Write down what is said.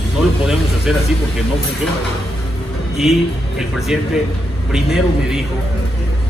No lo podemos hacer así porque no funciona. Y el presidente primero me dijo